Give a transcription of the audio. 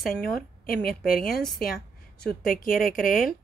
Señor, en mi experiencia. Si usted quiere creer.